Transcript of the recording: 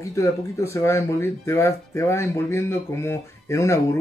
De a poquito se va envolviendo, te va envolviendo como en una burbuja.